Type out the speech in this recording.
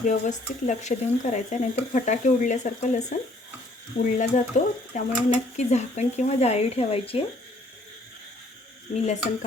व्यवस्थित लक्ष देऊन करायचं आहे, नाहीतर फटाके उडल्यासारखं लसण उडला जातो. त्यामुळे नक्की झाकण किंवा जाळी ठेवायची आहे. मी लसण.